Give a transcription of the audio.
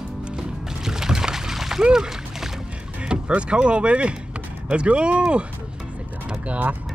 Woo. First coho, baby. Let's go. Take the hook off.